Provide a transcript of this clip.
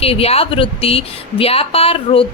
કે વ્યાવૃત્તિ, વ્યાપાર.